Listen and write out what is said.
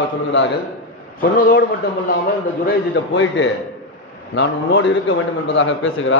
சொல்கிறார்கள். சொன்னதோடு மட்டுமல்லாமல் இந்த ஜுரைஜிட்ட போயிட்டு நான் உன்னோடு இருக்க வேண்டும் என்பதாக பேசுகிறார்.